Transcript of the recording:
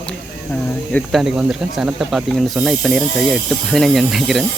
இதுக்கு தான் இன்றைக்கி வந்திருக்கேன். சனத்தை பார்த்தீங்கன்னு சொன்னால் இப்போ நேரம் சரியாக 8:15 நினைக்கிறேன்.